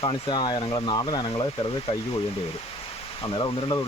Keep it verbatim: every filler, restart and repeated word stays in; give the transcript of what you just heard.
കാണിച്ച ആ ഇനങ്ങൾ, നാടൻ ഇനങ്ങൾ ചിലത് കൈക്ക് കൊയ്യേണ്ടി വരും. അന്നേരം ഒന്ന് രണ്ട്.